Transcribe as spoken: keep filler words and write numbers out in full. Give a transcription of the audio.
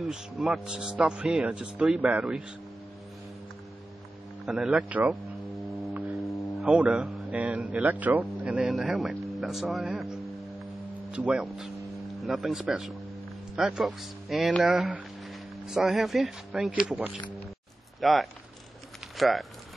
Use much stuff here, just three batteries, an electrode holder, and electrode, and then the helmet. That's all I have to weld. Nothing special. Alright folks, and uh, that's all I have here. Thank you for watching. Alright, try it.